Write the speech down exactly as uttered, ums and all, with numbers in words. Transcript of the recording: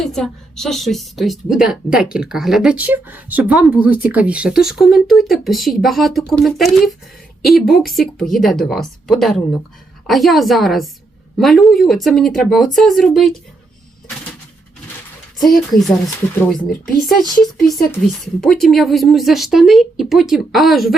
Ще щось, тобто буде декілька глядачів, щоб вам було цікавіше. Тож коментуйте, пишіть багато коментарів, і боксик поїде до вас, подарунок. А я зараз малюю, оце мені треба оце зробити. Це який зараз тут розмір? п'ятдесят шість п'ятдесят вісім. Потім я візьму за штани і потім аж.